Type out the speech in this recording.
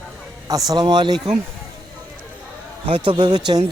আসসালামু আলাইকুম। হয়তো ভেবেছেন।